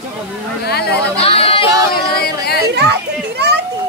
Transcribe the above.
Tirate, tirate.